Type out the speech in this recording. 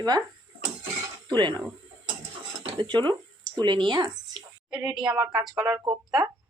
এবার তুলে নেব। তো চলুন তুলে নিয়ে আসছি। রেডি আমার কাঁচকলার কোপ্তা।